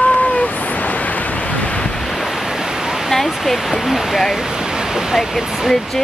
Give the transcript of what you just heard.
Nice cake din here, guys. Like, it's legit.